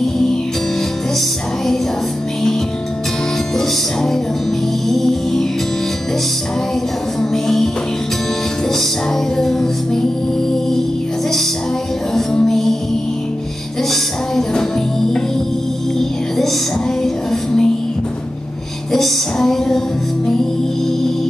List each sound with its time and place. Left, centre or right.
3.5 s music: centre
7.2 s music: centre
9.4 s music: centre
12.1 s music: centre
14.3 s music: centre
17.0 s music: centre
18.9 s music: centre